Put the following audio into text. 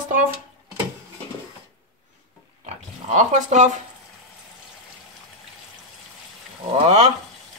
Drauf. Da geben wir auch was drauf. So.